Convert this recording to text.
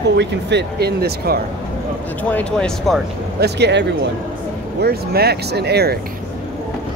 We can fit in this car. The 2020 Spark. Let's get everyone. Where's Max and Eric?